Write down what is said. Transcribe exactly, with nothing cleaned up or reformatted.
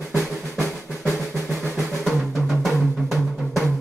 (no speech)